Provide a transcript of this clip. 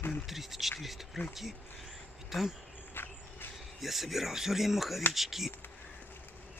Наверное, 300-400 пройти. И там я собирал все время маховички.